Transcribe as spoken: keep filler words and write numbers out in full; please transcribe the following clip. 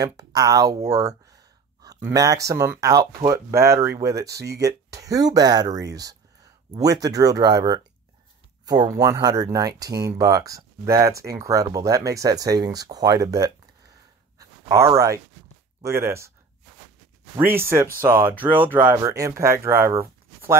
Amp hour maximum output battery with it. So you get two batteries with the drill driver for one hundred nineteen bucks. That's incredible. That makes that savings quite a bit. All right, look at this. Recip saw, drill driver, impact driver, flat.